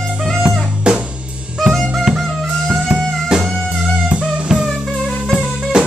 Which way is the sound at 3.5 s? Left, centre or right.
Centre.